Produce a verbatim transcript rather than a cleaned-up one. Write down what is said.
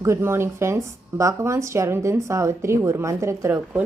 Good morning friends. பகவான் ஸ்ரீ அரவிந்தன் சாவித்ரி ஒரு மந்திர திறவுகோல்.